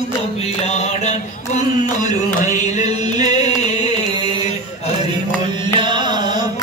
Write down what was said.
തൊപ്പിലാടാൻ വന്നൊരു മയിലല്ലേ അരിമുല്ല.